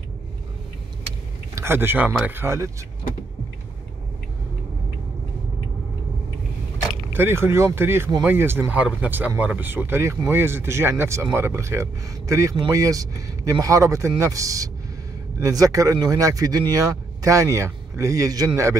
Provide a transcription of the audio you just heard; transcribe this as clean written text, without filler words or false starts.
هذا شارع الملك خالد. تاريخ اليوم تاريخ مميز لمحاربة نفس أمارة بالسوء، تاريخ مميز لتشجيع النفس أمارة بالخير، تاريخ مميز لمحاربة النفس. نتذكر أنه هناك في دنيا تانية اللي هي جنة أبدية.